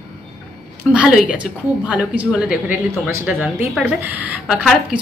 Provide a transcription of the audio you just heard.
ভালোই গেছে। খুব ভালো কিছু হলে ডেফিনেটলি তোমরা সেটা জানতেই পারবে, বা খারাপ কিছু।